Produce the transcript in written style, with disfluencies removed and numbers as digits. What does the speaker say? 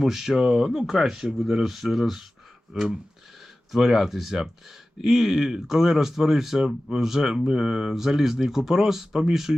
Що, ну, краще буде розтворятися. І коли розтворився вже залізний купорос, помішуючи.